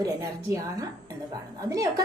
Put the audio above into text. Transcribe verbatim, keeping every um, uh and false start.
ഒരു എനർജിയാണ് എന്ന് കാണുന്നു. അതിനെയൊക്കെ.